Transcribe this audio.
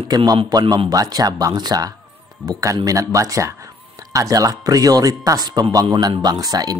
Kemampuan membaca bangsa, bukan minat baca, adalah prioritas pembangunan bangsa ini.